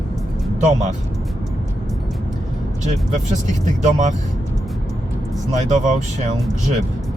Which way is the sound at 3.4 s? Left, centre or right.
Right.